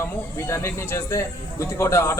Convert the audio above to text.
వీటన్నిటిని చేస్తే గుత్తికోట ఆటో.